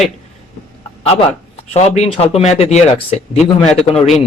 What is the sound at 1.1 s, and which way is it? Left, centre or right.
Speech, left.